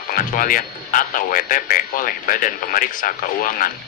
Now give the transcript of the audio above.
Pengecualian atau WTP oleh Badan Pemeriksa Keuangan.